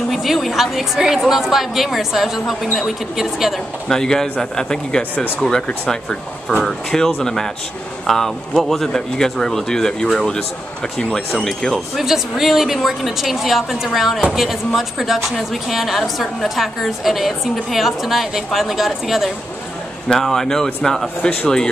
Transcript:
We do. We have the experience in those 5 gamers, so I was just hoping that we could get it together. Now, you guys, I think you guys set a school record tonight for kills in a match. What was it that you guys were able to do that you were able to just accumulate so many kills? We've just really been working to change the offense around and get as much production as we can out of certain attackers, and it seemed to pay off tonight. They finally got it together. Now, I know it's not officially